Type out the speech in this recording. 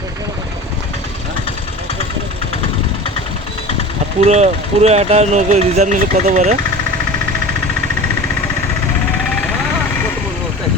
আর পুরো পুরো একটা নৌকো রিজার্ভ নিলে কত পড়ে? কত বলবো?